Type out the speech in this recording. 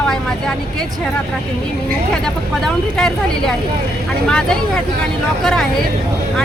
आहे माझे आणि केज शहरात राहते मी. मी मुख्याध्यापक पदावरून रिटायर झालेले आहे आणि माझंही ह्या ठिकाणी लॉकर आहे.